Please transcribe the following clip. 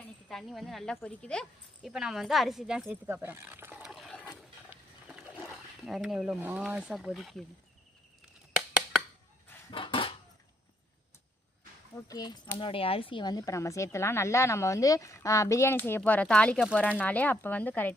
இன்னைக்கு தண்ணி வந்து நல்லா கொதிக்குது. இப்போ நம்ம வந்து அரிசி தான் சேர்த்துக்க போகிறோம். பாருங்க எவ்வளோ மாசாக கொதிக்குது. ஓகே, நம்மளுடைய அரிசியை வந்து இப்போ நம்ம சேர்த்துலாம். நல்லா நம்ம வந்து பிரியாணி செய்ய போகிறோம், தாளிக்க போகிறோம்னாலே அப்போ வந்து கரெக்டாக.